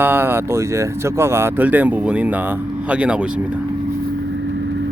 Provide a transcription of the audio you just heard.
또 이제 적과가 덜 된 부분 있나 확인하고 있습니다.